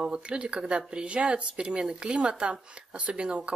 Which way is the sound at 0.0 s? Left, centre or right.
Centre.